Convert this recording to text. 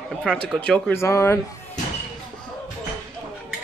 Impractical Jokers on.